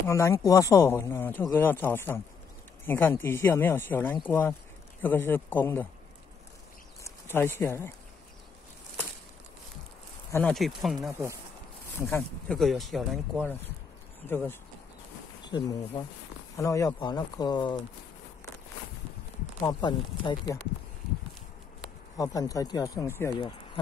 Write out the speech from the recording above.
南瓜授粉啊，这个要早上，你看底下没有小南瓜，这个是公的，摘下来，然后去碰那个，你看这个有小南瓜了，这个是母花，然后要把那个花瓣摘掉，花瓣摘掉，剩下有。